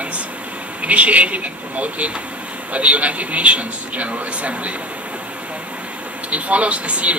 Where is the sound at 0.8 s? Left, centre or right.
Right.